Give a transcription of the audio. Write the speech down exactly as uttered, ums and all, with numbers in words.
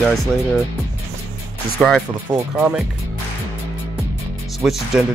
Guys later. Subscribe for the full comic. Switch the gender.